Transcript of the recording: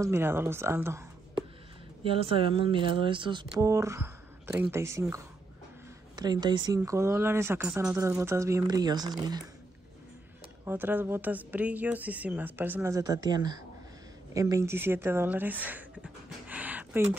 Mirado los Aldo. Ya los habíamos mirado estos por 35. 35 dólares. Acá están otras botas bien brillosas, miren. Otras botas brillosísimas, parecen las de Tatiana. En 27 dólares.